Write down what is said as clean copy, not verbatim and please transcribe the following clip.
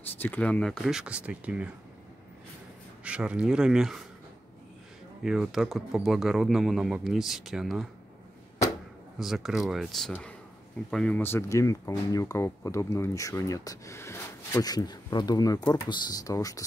Стеклянная крышка с такими шарнирами. И вот так вот по-благородному на магнитике она закрывается. Ну, помимо Z-Gaming, по-моему, ни у кого подобного ничего нет. Очень продувной корпус из-за того, что